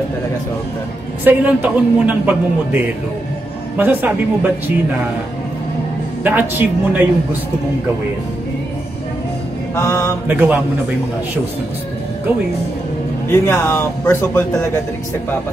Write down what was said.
Talaga sobra. Sa ilang taon mo ng pagmumodelo, masasabi mo ba, China, na-achieve mo na yung gusto mong gawin? Nagawa mo na ba yung mga shows na gusto mong gawin? Yun nga, first of all talaga, Drix,.